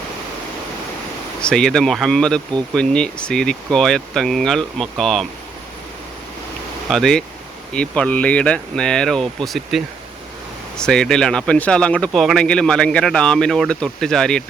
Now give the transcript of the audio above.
സയ്യിദ് മുഹമ്മദ് പൂക്കുഞ്ഞി സീതിക്കോയത്തങ്ങൾ മക്കാം. അത് ഈ പള്ളിയുടെ നേരെ ഓപ്പോസിറ്റ് സൈഡിലാണ്. അപ്പോൾ ഇൻഷാ അല്ലാഹ് അങ്ങോട്ട് പോകണമെങ്കിൽ മലങ്കര ഡാമിനോട് തൊട്ട് ചാരിയിട്ട്.